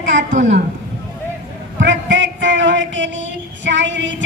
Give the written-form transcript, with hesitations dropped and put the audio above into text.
पुस्तकातून प्रत्येक चळवळ केली शाहिरी.